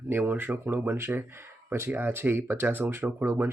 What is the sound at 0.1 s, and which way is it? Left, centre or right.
Speech, right.